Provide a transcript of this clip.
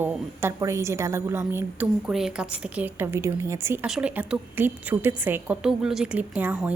তারপরে এই যে ডালাগুলো আমি একদম করে কাছ থেকে একটা ভিডিও নিয়েছি। আসলে এত ক্লিপ ছুটেছে, কতগুলো যে ক্লিপ নেওয়া হয়।